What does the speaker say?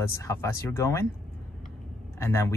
That's how fast you're going. And then we